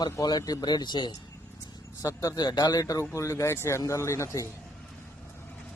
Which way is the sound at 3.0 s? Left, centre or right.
Left.